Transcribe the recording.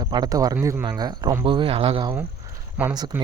படத்தை வரைஞ்சிருந்தாங்க. ரொம்பவே அழகாகவும் மனசுக்கு.